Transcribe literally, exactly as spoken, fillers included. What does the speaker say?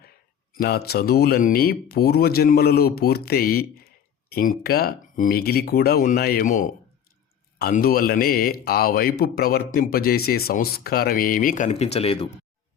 నా చదువులన్నీ పూర్వజన్మలలో పూర్తయి ఇంకా మిగిలి కూడా ఉన్నాయేమో. అందువల్లనే ఆ వైపు ప్రవర్తింపజేసే సంస్కారం ఏమీ కనిపించలేదు.